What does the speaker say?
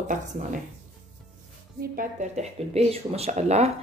طقس معناها. ال pâte ارتاحت بالباهي، شوفوا ما شاء الله.